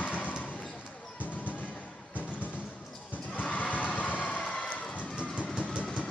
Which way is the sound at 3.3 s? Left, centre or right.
Left.